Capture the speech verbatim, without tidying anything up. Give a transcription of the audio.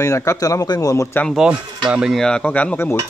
Mình là cấp cho nó một cái nguồn một trăm vôn và mình có gắn một cái mũi.